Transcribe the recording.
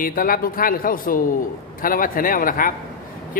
ต้อนรับทุกท่านเข้าสู่ธนวัฒน์ Channel นะครับ คลิป